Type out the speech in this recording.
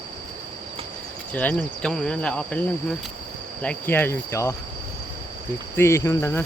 Chỉ lấy nâng trong nữa là ở bên lưng nữa, lại kia dù cho cứ ti hơn ta.